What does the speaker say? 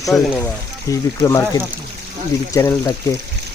Fish বিক্রয় market BD চ্যানেলটাকে।